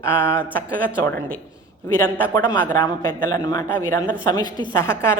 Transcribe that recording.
చక్కగా చూడండి. వీరంతా కూడా మా గ్రామ పెద్దలు అన్నమాట. వీరందరూ సమిష్టి సహకారం.